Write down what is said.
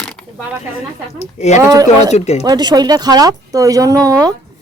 এই একটা চুটকে, ওরা চুটকে। ওর একটু শরীরটা খারাপ, তো ওই জন্য ও।